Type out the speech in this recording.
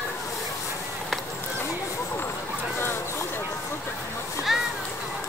みんなそうだよね。そうちゃん。